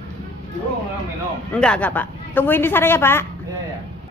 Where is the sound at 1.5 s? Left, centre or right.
Centre.